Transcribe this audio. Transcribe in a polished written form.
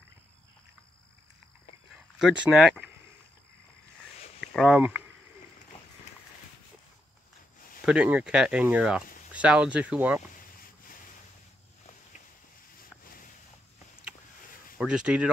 Good snack. Put it in your salads if you want, or just eat it.